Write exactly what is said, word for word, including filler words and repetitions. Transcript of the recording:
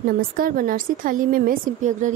नमस्कार, बनारसी थाली में मैं सिंपी अग्रवाल।